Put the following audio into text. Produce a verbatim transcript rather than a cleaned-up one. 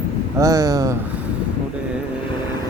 아유, 우리.